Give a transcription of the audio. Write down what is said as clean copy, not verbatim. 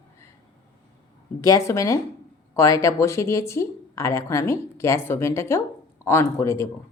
Gas ওভেনে কড়াইটা বসিয়ে দিয়েছি, আর এখন আমি গ্যাস ওভেনটাকেও অন করে দেব।